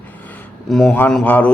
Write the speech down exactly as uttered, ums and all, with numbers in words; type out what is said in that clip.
মহান Bharat.